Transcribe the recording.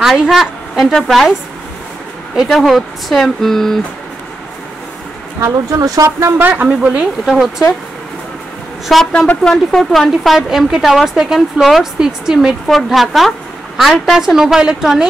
Ariha enterprise, এটা হচ্ছে ভালোর জন্য। শপ নাম্বার আমি বলি, এটা হচ্ছে shop number 24-25 MK tower, second floor, 60 Mitford, Dhaka. আরেকটা আছে নোভা ইলেকট্রনিক্স।